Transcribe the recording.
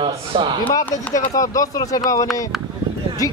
बिमारले जितेको छ दोस्रो सेटमा भने।